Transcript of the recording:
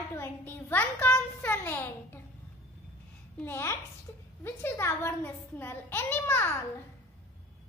21 consonant. Next, which is our national animal?